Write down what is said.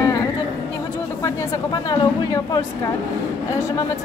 Ale to nie chodziło dokładnie o Zakopane, ale ogólnie o Polskę, że mamy.